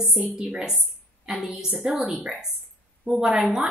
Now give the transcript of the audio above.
Safety risk and the usability risk. Well, what I want